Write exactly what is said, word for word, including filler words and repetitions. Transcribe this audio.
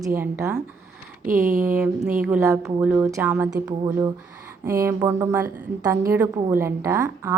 అంట. ఈ ఈ గులాబీ పువ్వులు, చామంతి పువ్వులు, ఈ బొండు మల్లె, తంగేడు పువ్వులంట.